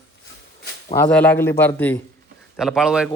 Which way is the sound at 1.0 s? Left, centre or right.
Centre.